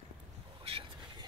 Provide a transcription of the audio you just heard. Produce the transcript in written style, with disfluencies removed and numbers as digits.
Oh, shit.